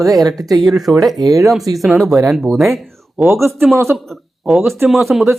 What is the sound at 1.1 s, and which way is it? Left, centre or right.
Speech, right.